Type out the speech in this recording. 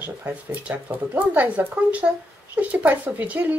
Państwu jeszcze, jak to wygląda i zakończę, żebyście Państwo wiedzieli.